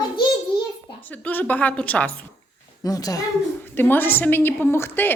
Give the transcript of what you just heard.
Ще дуже багато часу. Ну так. Ти можеш ще мені допомогти?